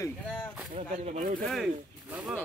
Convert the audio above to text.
బాబు.